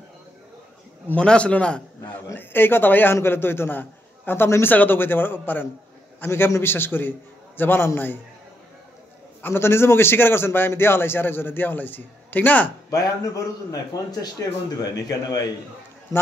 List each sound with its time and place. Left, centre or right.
1.1 s a man's voice: centre
2.3 s a man's voice: left
9.4 s a man's voice: left
12.9 s a man's voice: left
14.8 s a man's voice: left